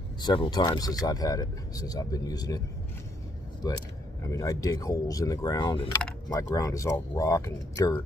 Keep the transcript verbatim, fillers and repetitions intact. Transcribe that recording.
Several times since I've had it, since I've been using it. But I mean, I dig holes in the ground, and my ground is all rock and dirt.